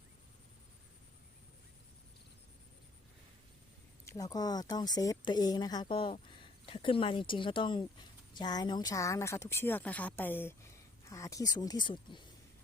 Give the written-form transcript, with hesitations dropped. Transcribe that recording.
เราก็ต้อง save ตัวเองนะคะ ก็ ถ้าขึ้นมาจริง ๆ ก็ต้องย้ายน้องช้างนะคะ ทุกเชือกนะคะ ไป หาที่สูงที่สุด